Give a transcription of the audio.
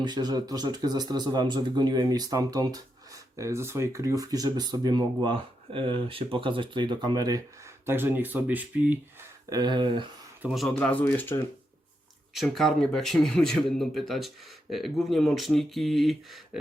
Myślę, że troszeczkę zestresowałem, że wygoniłem jej stamtąd ze swojej kryjówki, żeby sobie mogła się pokazać tutaj do kamery. Także niech sobie śpi. To może od razu jeszcze czym karmię, bo jak się mi ludzie będą pytać. Głównie mączniki.